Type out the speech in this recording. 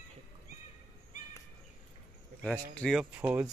राष्ट्रीय फौज।